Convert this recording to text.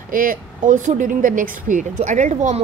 also during the next feed. जो adult warm.